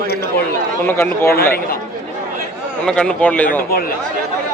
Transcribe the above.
இன்னும் கண்ணு போடல. இன்னும் கண்ணு போடல. இதுவும். போடல.